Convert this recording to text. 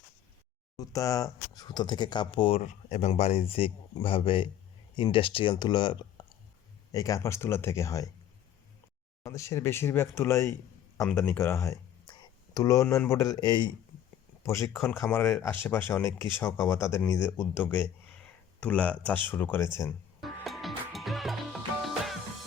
সুতা, সুতা থেকে কাপড় এবং বাণিজ্যিকভাবে ইন্ডাস্ট্রিয়াল তুলার এই কার্পাস তুলা থেকে হয়। বাংলাদেশের বেশিরভাগ তুলাই আমদানি করা হয়। তুলা উন্নয়ন বোর্ডের এই প্রশিক্ষণ খামারের আশেপাশে অনেক কৃষক আবার তাদের নিজের উদ্যোগে তুলা চাষ শুরু করেছেন।